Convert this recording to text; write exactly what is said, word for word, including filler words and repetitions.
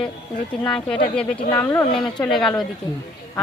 যে কি না এটা দিয়ে বেটি নামলো, নেমে চলে গেল ওদিকে।